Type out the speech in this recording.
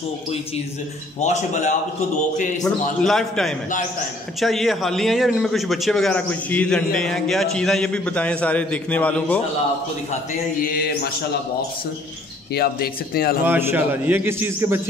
को कोई चीज़ वॉशेबल है, आप इसको धो के इस्तेमाल। लाइफ टाइम है। लाइफ टाइम है। अच्छा, ये हाली है या इनमें कुछ बच्चे वगैरह, कुछ चीज़, अंडे हैं, क्या चीज़ है, ये भी बताएं सारे देखने वालों को। आपको दिखाते हैं। ये माशाल्लाह बॉक्स, ये आप देख सकते हैं। माशाल्लाह, ये किस चीज़ के बच्चे?